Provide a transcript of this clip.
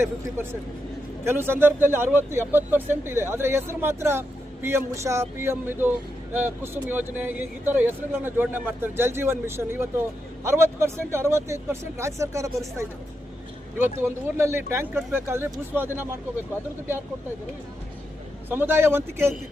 50%, ಕೆಲವು ಸಂದರ್ಭದಲ್ಲಿ 60-70% ಇದೆ. ಆದರೆ ಹೆಸರು ಮಾತ್ರ PM Usha, PM ಇದು ಕುಸುಮ್ ಯೋಜನೆ, ಈ ಥರ ಹೆಸರುಗಳನ್ನು ಜೋಡಣೆ ಮಾಡ್ತಾರೆ. ಜಲ್ ಜೀವನ್ ಮಿಷನ್ ಇವತ್ತು 60%, 65% ರಾಜ್ಯ ಸರ್ಕಾರ ಭರಿಸ್ತಾ ಇದೆ. ಇವತ್ತು ಒಂದು ಊರಿನಲ್ಲಿ ಟ್ಯಾಂಕ್ ಕಟ್ಟಬೇಕಾದ್ರೆ ಭೂಸ್ವಾಧೀನ ಮಾಡ್ಕೋಬೇಕು. ಅದ್ರ ದುಡ್ಡು ಯಾರು ಕೊಡ್ತಾ ಇದ್ದಾರೆ? ಸಮುದಾಯ ವಂತಿಕೆ ಅಂತ.